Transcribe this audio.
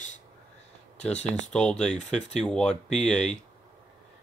Just installed a 50-watt PA.